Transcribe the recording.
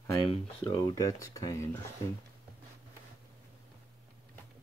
So that's kind of interesting.